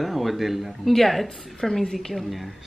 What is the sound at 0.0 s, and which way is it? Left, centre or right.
A man's voice, centre.